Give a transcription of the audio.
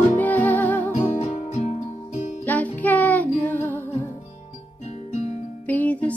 Now life cannot be the